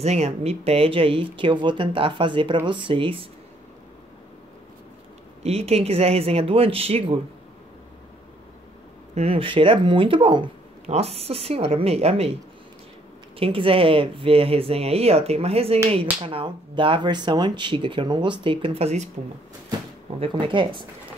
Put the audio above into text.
Resenha, me pede aí que eu vou tentar fazer pra vocês. E quem quiser a resenha do antigo, o cheiro é muito bom. Nossa senhora, amei, amei. Quem quiser ver a resenha aí, ó, tem uma resenha aí no canal da versão antiga, que eu não gostei porque não fazia espuma. Vamos ver como é que é essa.